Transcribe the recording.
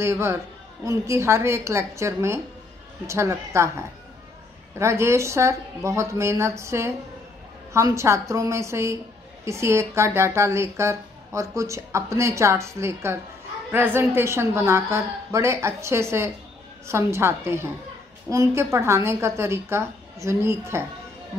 Flavour उनकी हर एक lecture में झलकता है। राजेश सर बहुत मेहनत से हम छात्रों में से ही किसी एक का डाटा लेकर और कुछ अपने चार्ट्स लेकर प्रेजेंटेशन बनाकर बड़े अच्छे से समझाते हैं। उनके पढ़ाने का तरीका यूनिक है।